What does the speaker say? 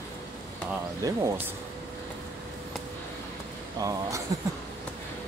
ああ、でも、ああ。